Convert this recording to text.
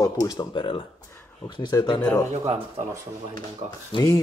Puiston perällä? Onko niissä jotain eroa? Joka talossa on vähintään kaksi. Niin.